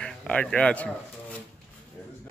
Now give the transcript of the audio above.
I got you. So, yeah, this.